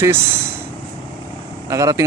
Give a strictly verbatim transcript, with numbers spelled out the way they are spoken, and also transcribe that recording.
Sis, nakarating.